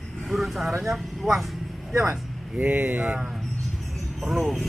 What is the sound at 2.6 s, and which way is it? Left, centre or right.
Speech, right.